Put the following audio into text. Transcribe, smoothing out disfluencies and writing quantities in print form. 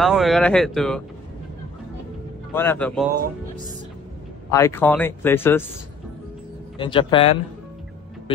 Now we're gonna head to one of the most iconic places in Japan, which